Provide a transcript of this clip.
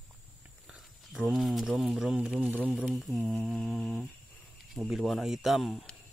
Brum brum brum brum brum brum brum. Mobil warna hitam.